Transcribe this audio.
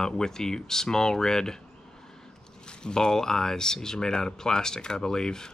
With the small red ball eyes. These are made out of plastic, I believe.